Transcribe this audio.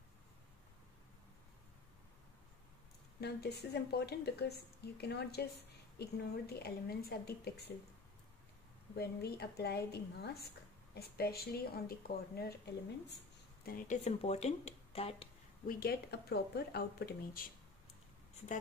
Now this is important because you cannot just ignore the elements at the pixel. When we apply the mask, especially on the corner elements, then it is important that we get a proper output image. So